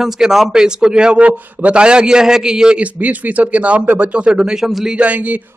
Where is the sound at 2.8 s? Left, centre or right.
Right.